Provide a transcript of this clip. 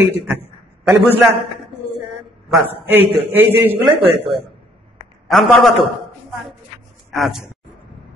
Negative থাকে। তাহলে বুঝলা? বাস, এই তো এই জিনিসগুলোই প্রয়োগ। এখন পারবা তো? আচ্ছা।